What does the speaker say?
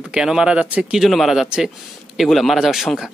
কেন মারা যাচ্ছে, কী জন্য মারা যাচ্ছে, এগুলা মারা যাওয়ার সংখ্যা।